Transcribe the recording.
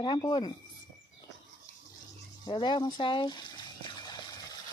ทางพุ่น เร็วๆมาใส่